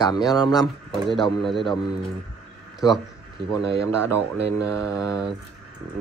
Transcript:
Cảm L55 và dây đồng là dây đồng thường. Thì con này em đã độ lên.